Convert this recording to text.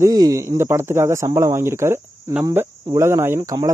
இந்த படத்துக்காக சம்பளம் வாங்கியிருக்காரு நம்ம உலகநாயகன்.